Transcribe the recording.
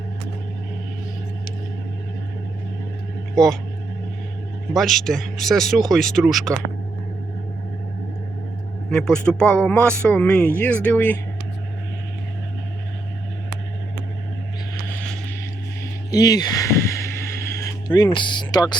О, бачите, все сухо і стружка. Не поступало масло, ми їздили. І він так.